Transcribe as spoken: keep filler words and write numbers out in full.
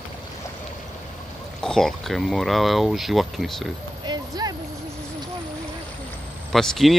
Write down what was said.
Kolika je morava, ja ovo u životu nisam vidio. E, zajebo sam se što sam ponio ovu reku. Pa skini.